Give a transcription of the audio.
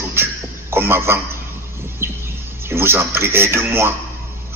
Comme avant. Je vous en prie, aide-moi.